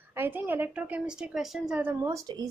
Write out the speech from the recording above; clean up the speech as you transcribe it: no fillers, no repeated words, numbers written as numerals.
I think electrochemistry questions are the most